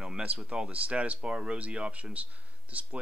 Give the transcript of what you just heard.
Mess with all the status bar, rosy options, display.